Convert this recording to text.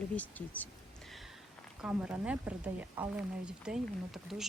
Стійці. Камера не передає, але навіть вдень воно так дуже.